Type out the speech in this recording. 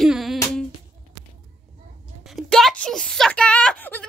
Got you, sucker!